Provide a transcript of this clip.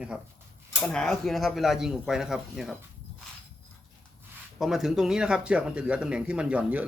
นะครับ ปัญหาก็คือนะครับ เวลายิงออกไปนะครับเนี่ยครับ พอมาถึงตรงนี้นะครับ เชือกมันจะเหลือตำแหน่งที่มันหย่อนเยอะ